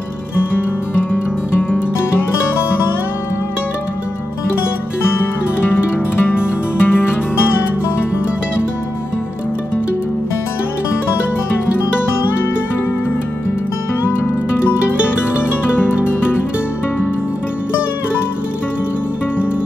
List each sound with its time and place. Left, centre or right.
1.1 s music: left
6.2 s music: left
15.8 s music: left